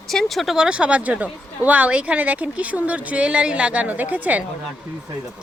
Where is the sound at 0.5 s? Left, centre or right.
Centre.